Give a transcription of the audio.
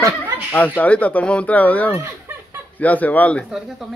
Hasta ahorita tomó un trago de agua. Ya se vale.